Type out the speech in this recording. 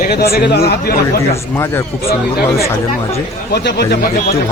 খুব সুন্দর কোয়ালিটির মাছ আর খুব সুন্দরভাবে সাজানো আছে, তাই জন্য দেখতেও।